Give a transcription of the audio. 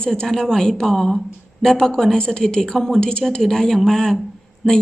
เสี่ยวจ้านและหวังอี้ป๋อได้ปรากฏในสถิติข้อมูลที่เชื่อถือได้อย่างมากใน